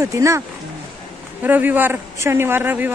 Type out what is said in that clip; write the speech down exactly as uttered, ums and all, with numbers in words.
होती ना, रविवार, शनिवार, रविवार.